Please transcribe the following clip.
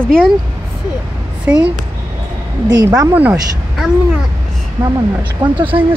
¿Bien? Sí. ¿Sí? Di, vámonos. Vámonos. Vámonos. ¿Cuántos años?